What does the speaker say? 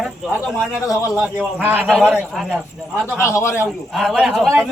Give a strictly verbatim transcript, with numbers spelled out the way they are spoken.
હા તો મારે કાલ સવારે લાશ લેવા આવજો. હા, સવારે આવીશું, અમે આવીશું. હા તો કાલ સવારે આવજો. હા, હવારે હવારે.